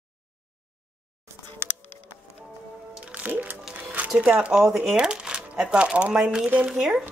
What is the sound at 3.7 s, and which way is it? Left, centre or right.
Music, right.